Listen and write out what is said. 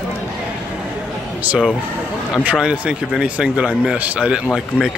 So I'm trying to think of anything that I missed. I didn't like make